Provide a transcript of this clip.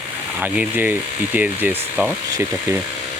আগের যে ইটের যে স্তর সেটাকে।